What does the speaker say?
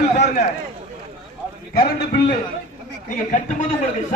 பாருங்க, current bill நீங்க கட்டும்போது உங்களுக்கு.